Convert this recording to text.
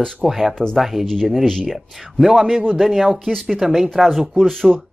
Corretas da rede de energia. O meu amigo Daniel Quispe também traz o curso